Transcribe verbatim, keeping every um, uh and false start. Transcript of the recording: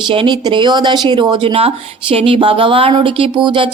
శని త్రయోదశి రోజున శని భగవానుడికి పూజ.